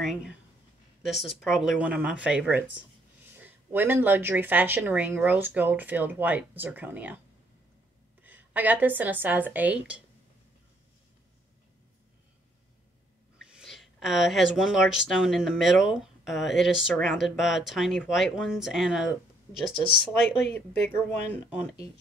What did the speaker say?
Ring. This is probably one of my favorites. Women Luxury Fashion Ring, Rose Gold Filled White Zirconia. I got this in a size 8. Has one large stone in the middle. It is surrounded by tiny white ones and just a slightly bigger one on each.